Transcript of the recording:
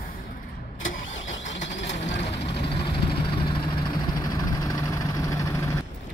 (no speech)